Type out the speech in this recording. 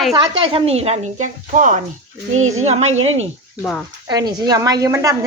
สาใจส่ำนี้ล่ะนี่ จักพอนี่ นี่สิย้อมใหม่อยู่เด้นี่ บ่ เออ นี่สิย้อมใหม่อยู่ มันดำ